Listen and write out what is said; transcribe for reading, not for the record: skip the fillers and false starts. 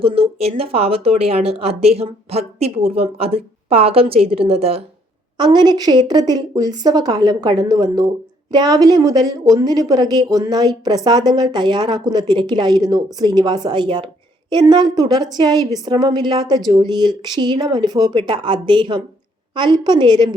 എന്ന ഭാവത്തോടെയാണ് അദ്ദേഹം ഭക്തിപൂർവം അത് പാകം ചെയ്തിരുന്നത്. അങ്ങനെ ക്ഷേത്രത്തിൽ ഉത്സവകാലം കടന്നുവന്നു. രാവിലെ മുതൽ ഒന്നിനു പിറകെ ഒന്നായി പ്രസാദങ്ങൾ തയ്യാറാക്കുന്ന തിരക്കിലായിരുന്നു ശ്രീനിവാസ അയ്യർ. എന്നാൽ തുടർച്ചയായി വിശ്രമമില്ലാത്ത ജോലിയിൽ ക്ഷീണം അനുഭവപ്പെട്ട അദ്ദേഹം അല്പനേരം.